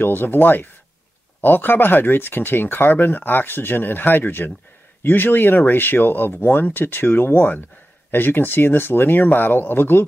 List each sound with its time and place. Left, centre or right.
0.0 s speech: left